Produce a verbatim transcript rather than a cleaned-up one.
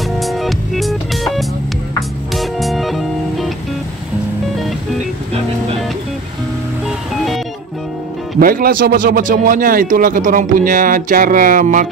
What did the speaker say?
Baiklah sobat-sobat semuanya, itulah ketorang punya cara makan.